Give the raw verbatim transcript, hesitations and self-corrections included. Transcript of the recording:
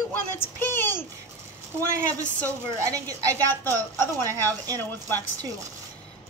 One that's pink. The one I have is silver. I didn't get, I got the other one I have in a Whiff Box too.